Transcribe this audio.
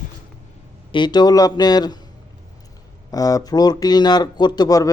এইটা হলো আপনার ফ্লোর ক্লিনার করতে পারবেন।